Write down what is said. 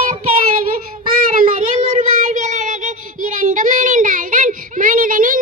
இயற்கை அழகு, பாரம்பரியம் ஒரு வாழ்வியல் அழகு. இரண்டும் இணைந்தால்தான் மனிதனின்.